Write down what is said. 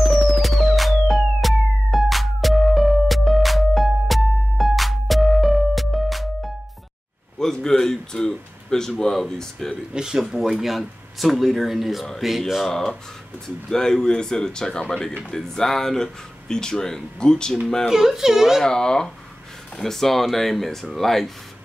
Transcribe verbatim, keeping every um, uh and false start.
What's good, YouTube? It's your boy L V Sketty. It's your boy Young Two Liter in this uh, bitch. Yeah. And today we are here to check out my nigga Desiigner featuring Gucci Mane LaFlare. And the song name is Life.